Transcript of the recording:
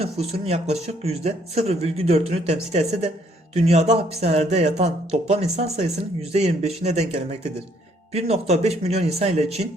Nüfusunun yaklaşık %0,4'ünü temsil etse de dünyada hapishanelerde yatan toplam insan sayısının %25'ine denk gelmektedir. 1,5 milyon insan ile Çin.